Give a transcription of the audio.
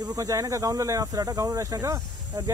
ఇప్పుడు కొంచెం అయినాక గౌన్లో లైన్ వస్తారట. గౌన్లో వేసినాక.